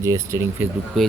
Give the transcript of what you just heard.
JS trading Facebook page.